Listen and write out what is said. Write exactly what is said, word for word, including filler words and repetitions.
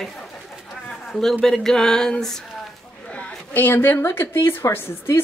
A little bit of guns. And then look at these horses. These